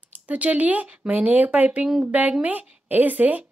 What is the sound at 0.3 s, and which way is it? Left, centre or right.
Speech, right.